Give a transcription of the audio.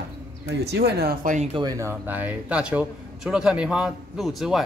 那有机会呢，欢迎各位呢来大邱，除了看梅花鹿之外。